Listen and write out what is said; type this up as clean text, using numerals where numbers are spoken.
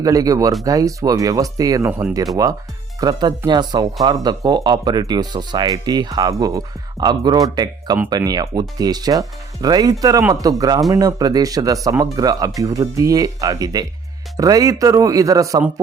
ಗಳಿಗೆ ವರ್ಗಾಯಿಸುವ ವ್ಯವಸ್ಥೆಯನ್ನು ಹೊಂದಿರುವ ಕೃತಜ್ಞ ಸೌಹಾರ್ದ ಕೋಆಪರೇಟಿವ್ ಸೊಸೈಟಿ ಹಾಗೂ ಅಗ್ರೋಟೆಕ್ ಕಂಪನಿಯ ಉದ್ದೇಶ ರೈತರ ಮತ್ತು ಗ್ರಾಮೀಣ ಪ್ರದೇಶದ ಸಮಗ್ರ ಅಭಿವೃದ್ಧಿಯೇ ಆಗಿದೆ. ರೈತರು ಇದರ ಸಂಪೂರ್ಣ.